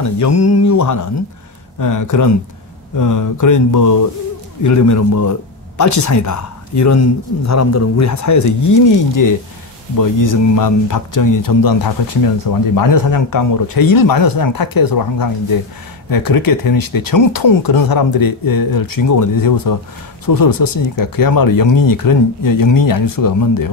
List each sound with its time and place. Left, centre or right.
0.0 s speech: left